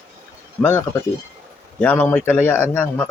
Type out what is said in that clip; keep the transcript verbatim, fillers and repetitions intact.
Mga kapatid, yamang may kalayaan ngang.